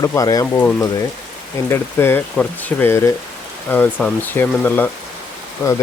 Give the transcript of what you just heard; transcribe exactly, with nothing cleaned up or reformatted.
പറയാൻ പോകുന്നത്, എന്റെ അടുത്ത് കുറച്ച് പേര് സംശയം എന്നുള്ള അത്.